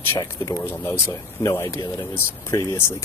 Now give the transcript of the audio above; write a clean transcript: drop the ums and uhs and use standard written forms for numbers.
Check the doors on those, so I have no idea that it was previously.